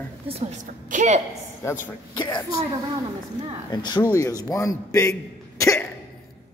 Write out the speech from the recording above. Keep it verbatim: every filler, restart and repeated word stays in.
This one's for kids. That's for kids. Slide around on this mat. And truly is one big kid.